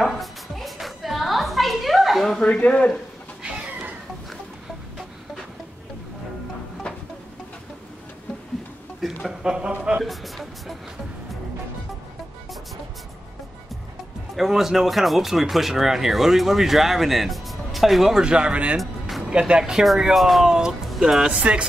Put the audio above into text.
Hey, Spells, how you doing? Doing pretty good. Everyone wants to know what kind of whoops are we pushing around here. What are we driving in? Tell you what we're driving in. Got that Carryall 6.